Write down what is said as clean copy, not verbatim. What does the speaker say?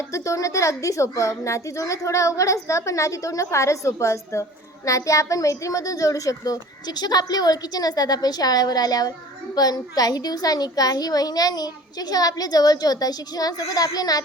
नातं तोडणं तर अगदी सोपं, नाती जोडणं थोडं अवघड असतं, पण नाती तोडणं फारच सोपं असतं. नाते आपण मैत्रीमधून जोडू शकतो. शिक्षक आपले ओळखीचे नसतात आपण शाळेवर आल्यावर, पण काही दिवसांनी, काही महिन्यांनी शिक्षक आपले जवळचे होतात. शिक्षकांसोबत आपले नाते.